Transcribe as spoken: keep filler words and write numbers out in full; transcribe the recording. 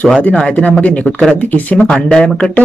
ස්වාධීන ආයතනයක් මගින් නිකුත් කරද්දි කිසිම කණ්ඩායමකට.